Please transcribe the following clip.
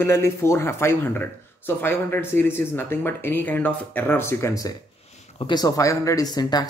Similarly, 500. So 500 series is nothing but any kind of errors, you can say. Okay, so 500 is syntax.